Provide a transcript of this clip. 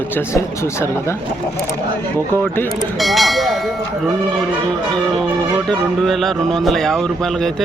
వచ్చేసి చూశారు కదా, ఒక్కొక్కటి 2250 రూపాయలకి అయితే.